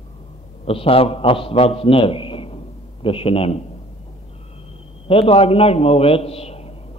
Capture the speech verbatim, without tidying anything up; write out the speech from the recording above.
Ըսավ. Աստվածներ կշինեմ։ Հետո ակնարկ մը ուղղեց։